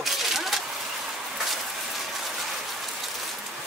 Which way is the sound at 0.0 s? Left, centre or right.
Centre.